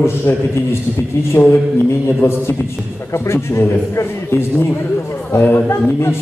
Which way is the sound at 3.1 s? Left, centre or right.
Left.